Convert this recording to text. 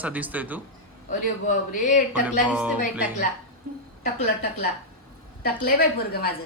कसा दिसतोय तू? अरे बापरे, टकला दिसतोय बाई, टकला टकला टकला टकलंय बाई पोरग माझं.